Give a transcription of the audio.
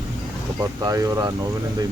ಪಾಪ ತಾಯಿಯವರ ಆ ನೋವಿನಿಂದ.